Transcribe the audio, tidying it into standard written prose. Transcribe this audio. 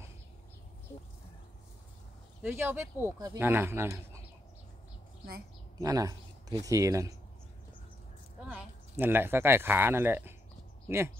เดี๋ยวจะเอาไปปลูกค่ะพี่ นั่นน่ะนั่น ไหน นั่นน่ะ ทีนั่น ตรงไหน นั่นแหละใกล้ๆขานั่นแหละ เนี่ย